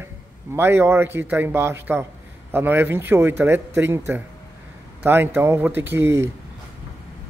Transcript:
Maior aqui, tá embaixo, tá? Ela não é 28, ela é 30. Tá? Então eu vou ter que